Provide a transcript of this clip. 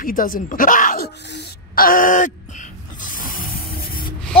He doesn't.